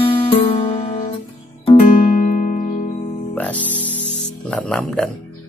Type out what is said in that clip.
Bass senar 6 dan